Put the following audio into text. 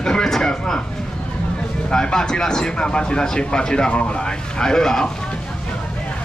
欲食啥？来，肉质仔先啦，肉质仔先，肉质仔吼，来，还好啦。